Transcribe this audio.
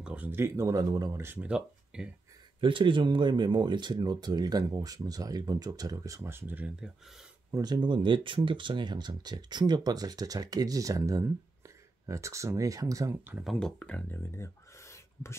가분들이 너무나 너무나 많으십니다. 예. 열처리 전문가의 메모, 열처리 노트, 일간 공업신문사 일본 쪽 자료 계속 말씀드리는데요. 오늘 제목은 내충격성의 향상책, 충격받았을 때 잘 깨지지 않는 특성의 향상하는 방법이라는 내용인데요.